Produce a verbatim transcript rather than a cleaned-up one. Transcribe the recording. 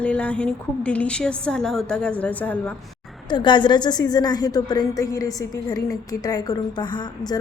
आलेला आहे आणि खूप डिलिशियस झाला होता गाजराचा हलवा. तर गाजराचा सीझन आहे तोपर्यंत ही रेसिपी घरी नक्की ट्राय करून पहा. जर.